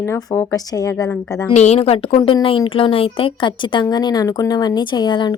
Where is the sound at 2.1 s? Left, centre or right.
Left.